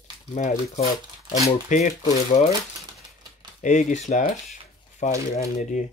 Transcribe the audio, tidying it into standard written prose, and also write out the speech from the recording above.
Magikarp, A Morpeko Reverse, Aegislash, Fire Energy.